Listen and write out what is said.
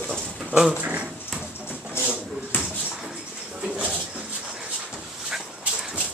Oh.